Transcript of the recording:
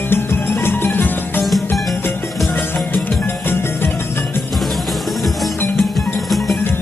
(no speech)